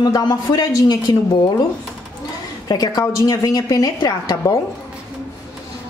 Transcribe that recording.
Vamos dar uma furadinha aqui no bolo, pra que a caldinha venha penetrar, tá bom?